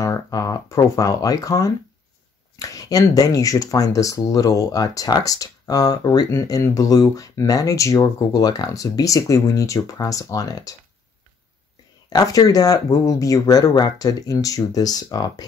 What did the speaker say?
Our profile icon. And then you should find this little text written in blue, manage your Google account. So basically we need to press on it. After that, we will be redirected into this